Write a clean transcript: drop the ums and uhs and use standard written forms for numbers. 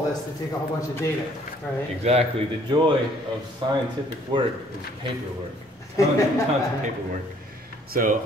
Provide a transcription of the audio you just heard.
Is to take a whole bunch of data, right? Exactly. The joy of scientific work is paperwork. Tons and tons of paperwork. So.